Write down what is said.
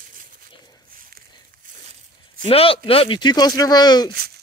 Nope, nope, you're too close to the road.